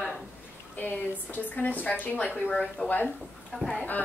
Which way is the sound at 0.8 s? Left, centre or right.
Left.